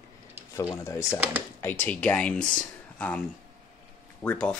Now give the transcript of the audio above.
For one of those ATGames rip-off